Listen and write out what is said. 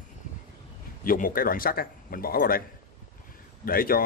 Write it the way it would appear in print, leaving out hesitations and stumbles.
Dùng một cái đoạn sắt á, mình bỏ vào đây để cho.